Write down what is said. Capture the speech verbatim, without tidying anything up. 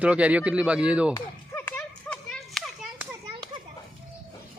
મિત્રો, કેરીઓ કેટલી બાકી છે જો.